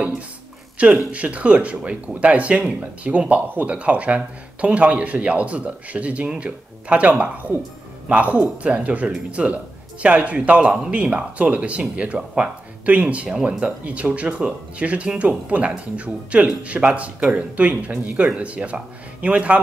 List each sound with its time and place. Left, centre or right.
0.7 s speech: right